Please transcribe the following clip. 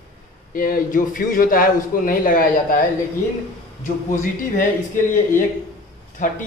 ये जो फ्यूज होता है उसको नहीं लगाया जाता है, लेकिन जो पॉजिटिव है इसके लिए एक 30